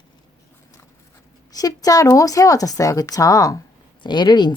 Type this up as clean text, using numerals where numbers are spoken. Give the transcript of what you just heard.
십자로 세워졌어요. 그쵸? 얘를